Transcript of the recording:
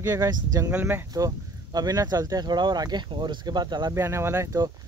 Guys जंगल में, तो अभी ना चलते हैं थोड़ा और आगे, और उसके बाद तालाब भी आने वाला है। तो।